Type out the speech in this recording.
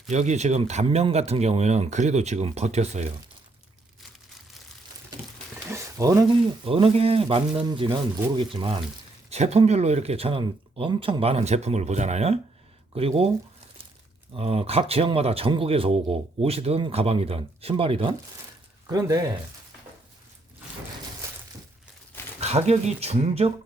여기 지금 단면 같은 경우에는 그래도 지금 버텼어요. 어느 게 맞는지는 모르겠지만 제품별로 이렇게 저는 엄청 많은 제품을 보잖아요. 그리고 각 지역마다 전국에서 오고 옷이든 가방이든 신발이든. 그런데 가격이 중저